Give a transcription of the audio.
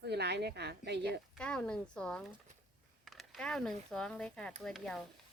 ซื้อหลายเนี่ยค่ะ ได้เยอะ 912 912เลยค่ะ ตัวเดียว